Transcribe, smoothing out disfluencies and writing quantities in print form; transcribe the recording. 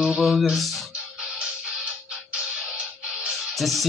Bogus. Just.